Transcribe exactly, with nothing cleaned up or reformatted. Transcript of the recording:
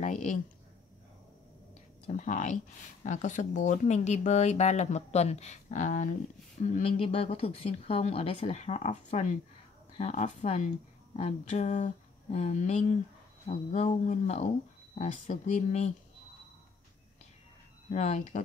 Playing chấm hỏi. À, câu số bốn, mình đi bơi ba lần một tuần. À, mình đi bơi có thường xuyên không? Ở đây sẽ là how often, how often uh, does uh, Minh uh, go nguyên mẫu uh, swimming. Rồi câu.